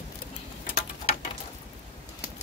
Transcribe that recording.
(no speech)